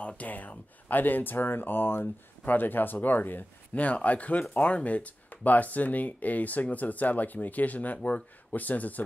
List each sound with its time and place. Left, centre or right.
0.2 s speech: left